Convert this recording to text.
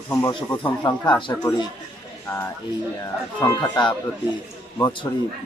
প্রথম বর্ষ প্রথম সংখ্যা, আশা করি এই সংখ্যাটা প্রতি বছরই।